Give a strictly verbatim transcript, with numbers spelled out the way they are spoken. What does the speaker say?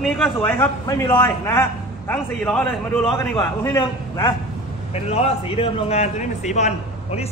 นี้ก็สวยครับไม่มีรอยนะฮะทั้งสี่ล้อเลยมาดูล้อกันดีกว่าวงที่หนึ่งนะเป็นล้อสีเดิมโรงงานตัวนี้เป็นสีบอลวงที่